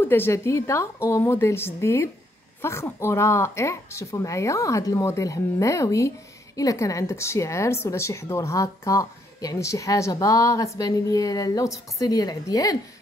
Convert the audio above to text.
جديدة وموديل جديد فخم ورائع. شوفوا معايا هذا الموديل هماوي. الا كان عندك شي عرس ولا شي حضور هكا، يعني شي حاجة باغا تباني ليا لاله وتفقسي ليا العديان.